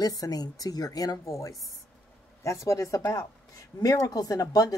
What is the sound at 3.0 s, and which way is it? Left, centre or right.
Speech, left.